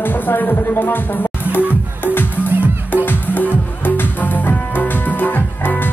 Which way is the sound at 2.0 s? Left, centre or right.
Left.